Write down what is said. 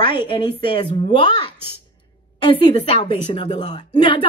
Right? And he says, watch and see the salvation of the Lord. Now,